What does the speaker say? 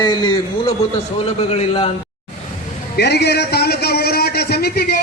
ಇಲ್ಲಿ ಮೂಲಭೂತ ಸೌಲಭ್ಯಗಳಿಲ್ಲ ಅಂತ. ಯರಗೇರ ತಾಲೂಕಾ ಹೋರಾಟ ಸಮಿತಿಗೆ.